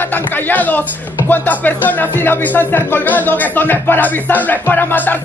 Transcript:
Tan callados. ¿Cuántas personas sin avisar se han colgado? Esto no es para avisar, no es para matar.